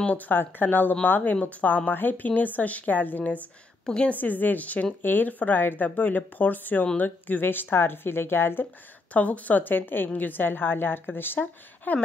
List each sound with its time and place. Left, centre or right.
0.0 s a woman's voice: left
3.8 s a woman's voice: centre
4.1 s a woman's voice: left
9.1 s a woman's voice: left